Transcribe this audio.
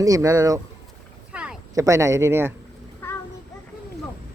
อิ่มแล้วเหรอลูก ใช่ จะไปไหนทีเนี้ย คราวนี้ก็ขึ้นบก